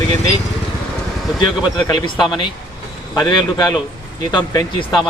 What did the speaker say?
జరిగింది. ఉద్యోగ భద్రత కల్పిస్తామని, 10,000 రూపాయలు జీతం పెంచి ఇస్తామని.